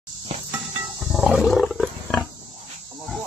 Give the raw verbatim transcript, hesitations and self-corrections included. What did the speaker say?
(no speech)